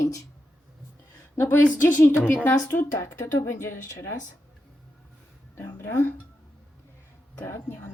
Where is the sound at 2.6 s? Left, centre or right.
Left.